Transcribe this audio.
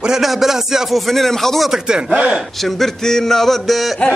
Warhadhaha belaha sii afuufinina maxaad uga tagteen? Shimbirtii nabadde.